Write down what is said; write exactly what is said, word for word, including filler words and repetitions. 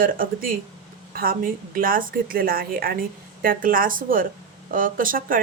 तर अगदी हा मी ग्लास घेतलेला आहे आणि त्या ग्लासवर कशा कळ्या.